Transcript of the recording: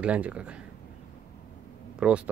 Гляньте как. Просто.